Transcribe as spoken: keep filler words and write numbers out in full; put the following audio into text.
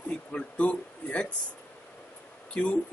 Equal to X, Q.